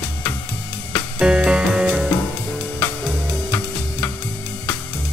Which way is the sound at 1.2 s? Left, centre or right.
Centre.